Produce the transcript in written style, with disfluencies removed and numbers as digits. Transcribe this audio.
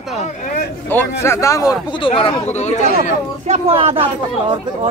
Oh, sa dang or pukudo mara pukudo. Siapa ada?